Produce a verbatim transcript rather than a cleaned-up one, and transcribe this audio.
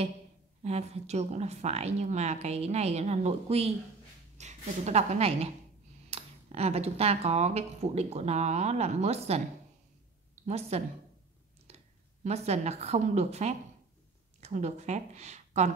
Have to cũng là phải, nhưng mà cái này là nội quy. Để chúng ta đọc cái này này. À, và chúng ta có cái phủ định của nó là mustn't. Mustn't. Mustn't là không được phép. Không được phép. Còn.